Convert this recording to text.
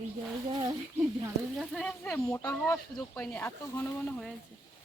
এই জায়গায় ঢ্যাঁড়স গাছ হয়েছে, মোটা হওয়ার সুযোগ পাইনি, এত ঘন ঘন হয়েছে।